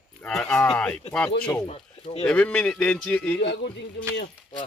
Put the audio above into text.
Aye, Pap Chow. Every minute then she. You a good thing to me.